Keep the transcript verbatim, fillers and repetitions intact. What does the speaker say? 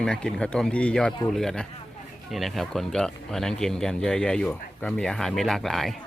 นะกินข้าวต้มที่ยอดภูเรือนะ นี่นะครับ คนก็มานั่งกินกันเยอะแยะอยู่ ก็มีอาหารไม่หลากหลาย